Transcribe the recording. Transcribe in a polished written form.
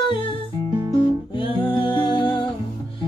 Yeah.